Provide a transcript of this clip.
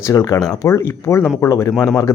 കാഴ്ചകൾക്കാണ്. അപ്പോൾ ഇപ്പോൾ നമുക്കുള്ള വരുമാന മാർഗ്ഗം.